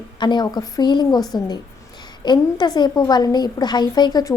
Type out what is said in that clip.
అనే ఒక ఫీలింగ్ వస్తుంది. ఎంతసేపు వాళ్ళని ఇప్పుడు హైఫైగా.